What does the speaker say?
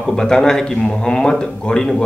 आपको बताना है कि मोहम्मद गौरी ने।